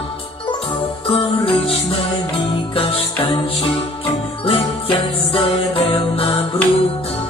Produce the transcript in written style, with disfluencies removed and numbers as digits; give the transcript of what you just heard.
Коричневі каштанчики летять з дерев на брук.